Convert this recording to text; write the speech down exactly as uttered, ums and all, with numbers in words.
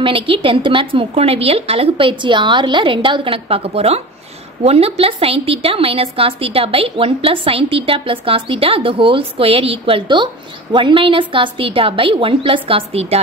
நம்ம இன்னைக்கு tenth maths முக்கோணவியல் அலகு பயிற்சி ஆறில் ரெண்டாவது கணக்கு பார்க்க போகிறோம். ஒன்று plus sine theta minus cos theta by one plus sine theta plus cos theta the whole square equal to one minus cos theta by one plus cos theta.